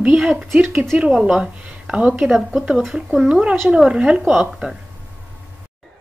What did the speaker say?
بيها كتير كتير والله. اهو كده كنت بطفلكم النور عشان اوريها لكم أكتر.